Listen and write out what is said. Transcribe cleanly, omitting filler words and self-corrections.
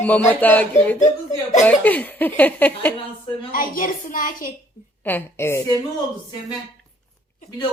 Mama takip ediyor. Dokuz yapıyor. Hayvan seme oldu. Ay, yarısını hak ettim. Heh, evet. Seme oldu seme. Bir.